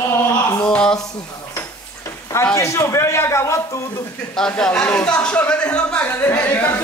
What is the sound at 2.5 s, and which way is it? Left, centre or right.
A man's voice, left.